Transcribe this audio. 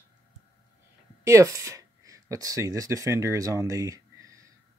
If, let's see, this defender is on the